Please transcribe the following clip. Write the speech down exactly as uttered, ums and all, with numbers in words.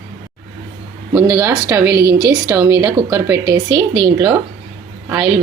ముందుగా స్టవ్ వెలిగించి స్టవ్ మీద కుక్కర్ పెట్టేసి దీంట్లో ఆయిల్.